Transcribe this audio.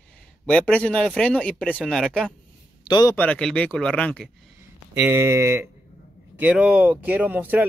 Voy a presionar el freno y presionar acá. Todo para que el vehículo arranque. Quiero mostrar.